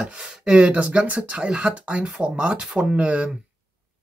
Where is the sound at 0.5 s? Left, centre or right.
Right.